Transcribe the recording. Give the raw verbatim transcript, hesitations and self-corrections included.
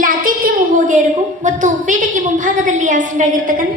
ಅತಿಥಿ ಮಹೋದಯರಿಗೂ ಮತ್ತು ವೇದಿಕೆ ಮುಂಭಾಗದಲ್ಲಿ ಆಸೀನರಾಗಿರ್ತಕ್ಕಂಥ.